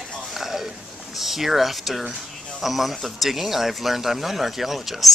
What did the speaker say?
Here, after a month of digging, I've learned I'm not an archaeologist.